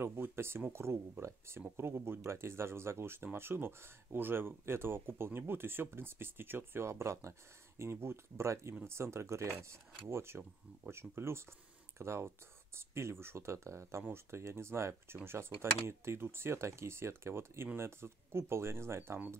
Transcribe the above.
Будет по всему кругу брать. По всему кругу будет брать. Если даже вы заглушите машину, уже этого купола не будет, и все, в принципе, стечет все обратно. И не будет брать именно центр грязь. Вот в чем очень плюс, когда вот спиливаешь вот это. Потому что я не знаю, почему сейчас вот они идут все такие сетки. Вот именно этот купол, я не знаю, там вот.